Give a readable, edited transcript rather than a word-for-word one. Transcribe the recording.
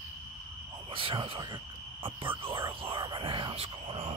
Almost sounds like a burglar alarm in a house going off.